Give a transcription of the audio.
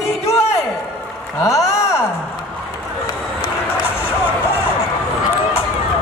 อีกด้วย